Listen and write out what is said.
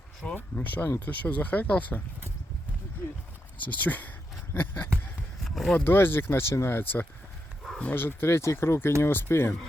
Что? Мишаня, ты что, захекался? Чуть-чуть. О, дождик начинается. Может, третий круг и не успеем.